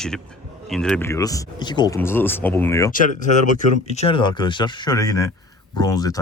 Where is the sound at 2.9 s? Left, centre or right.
Left; by 6.2 s centre.